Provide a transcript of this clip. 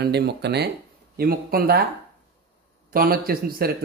అండి ముక్కనే. ఈ ముక్క ఉందా తొన వచ్చేసింది సరే.